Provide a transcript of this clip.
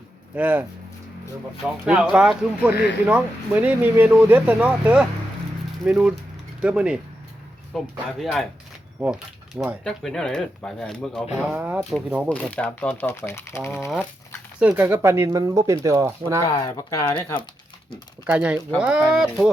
เออ ครึ้มฟ้าครึ้มฝนนี่พี่น้อง มื้อนี้มีเมนูเด็ดแต่เนาะเตอ เมนูเตอมื้อนี้ ต้มปลาพี่อ้าย โอ้ ว้าย จักเป็นแนวไหนเด้อ ปลาพี่อ้าย เบิ่งเอาพี่น้อง ปาดโธ่ พี่น้องเบิ่งก่อน ติดตามตอนต่อไป ปาด ซื้อกันกับปลานิลมันบ่เป็นเตอหัวหน้า ปากกา ปากกาเด้อครับ ปากกาใหญ่ ครับ ว้า ปากกาใหญ่ โธ่